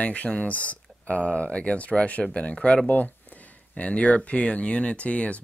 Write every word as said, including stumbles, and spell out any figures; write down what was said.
Sanctions uh, against Russia have been incredible, and European unity has